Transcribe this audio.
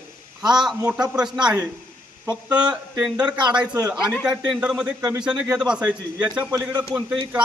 हा मोठा प्रश्न आहे. फक्त टेंडर काढायचं आणि त्या टेंडरमध्ये कमिशन घेत बसायची, याच्या पलीकडे कोणतेही.